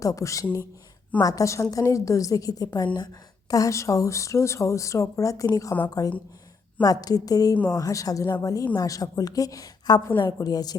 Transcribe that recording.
তপস্বিনী। মাতা সন্তানের দোষ দেখিতে পান না, তাহার সহস্র সহস্র অপরাধ তিনি ক্ষমা করেন। মাতৃত্বের এই মহা সাধনা বলেই মা সকলকে আপনার করিয়াছে।